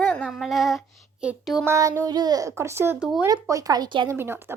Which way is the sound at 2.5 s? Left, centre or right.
Right.